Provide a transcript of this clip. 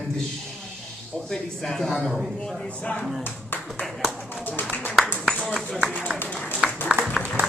O Pedisano. Pedisano.